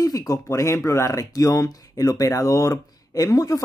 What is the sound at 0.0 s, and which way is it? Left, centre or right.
Speech, left.